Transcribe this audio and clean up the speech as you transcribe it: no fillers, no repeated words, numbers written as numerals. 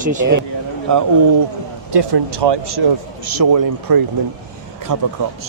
Here are all different types of soil improvement cover crops.